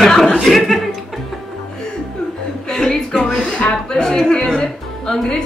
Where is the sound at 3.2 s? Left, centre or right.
Centre.